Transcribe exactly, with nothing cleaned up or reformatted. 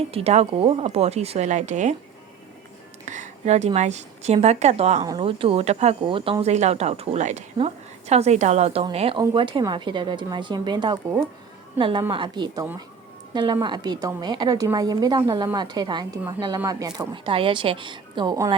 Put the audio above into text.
ဒီတောက်ကိုအပေါ်ထိဆွဲလိုက်တယ်အဲ့တော့ဒီမှာရင်ဘတ်ကတ်သွားအောင်လို့သူ့ကိုတစ်ဖက်ကိုသုံးစိတ်လောက်တောက်ထိုးလိုက်တယ်နော်ခြောက်စိတ်တောက်လောက်သုံးတယ်။အုံကွက်ထည့်မှာဖြစ်တဲ့အတွက်ဒီမှာရင်ပင်းတောက်ကိုနှစ်လက်မအပြည့်သုံးမယ်နှစ်လက်မအပြည့်သုံးမယ်အဲ့တော့ဒီမှာရင်ပင်းတောက်နှစ်လက်မထည့်ထားရင်ဒီမှာနှစ်လက်မပြန်ထုတ်မယ်ဒါရက်ချေဟို online။